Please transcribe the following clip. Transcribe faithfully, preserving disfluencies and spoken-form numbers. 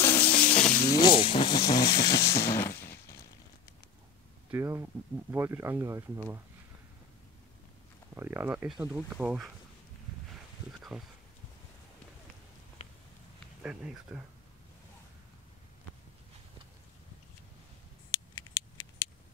Wow. Der wollte mich angreifen, aber. Aber die haben echt Druck drauf. Das ist krass. Der nächste.